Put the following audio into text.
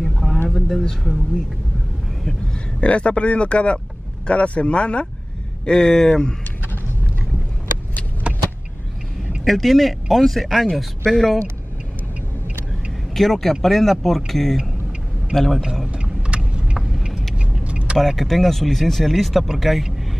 I haven't done this for a week. Él está aprendiendo cada semana. Él tiene 11 años, pero quiero que aprenda porque... Dale vuelta, dale vuelta. Para que tenga su licencia lista, porque hay